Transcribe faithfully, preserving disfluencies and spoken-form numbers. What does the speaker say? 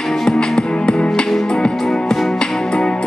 (no speech)